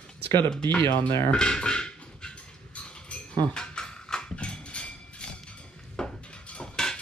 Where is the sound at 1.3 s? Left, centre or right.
Left.